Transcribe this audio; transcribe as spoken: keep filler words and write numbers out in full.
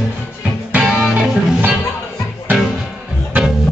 (no speech)